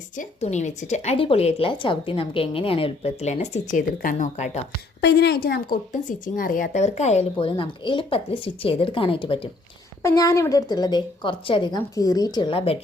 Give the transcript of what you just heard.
തുണി വെച്ചിട്ട് അടിപൊളിയായിട്ടുള്ള ചവിട്ടി നമുക്ക് എങ്ങനെയാണ് എളുപ്പത്തിൽ തന്നെ സ്റ്റിച്ച് ചെയ്തെടുക്കാൻ നോക്കാം കേട്ടോ. അപ്പോൾ ഇതിനായിട്ട് നമുക്ക് ഒട്ടും സ്റ്റിച്ചിങ് അറിയാത്തവർക്കായാലും പോലും നമുക്ക് എളുപ്പത്തിൽ സ്റ്റിച്ച് ചെയ്തെടുക്കാനായിട്ട് പറ്റും. അപ്പം ഞാനിവിടെ എടുത്തുള്ളത് കുറച്ചധികം കീറിയിട്ടുള്ള ബെഡ്